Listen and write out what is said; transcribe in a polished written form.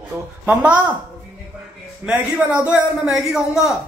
तो मम्मा मैगी बना दो यार, मैं मैगी खाऊंगा।